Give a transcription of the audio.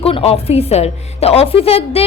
কোন অফিসার, তা অফিসারদের।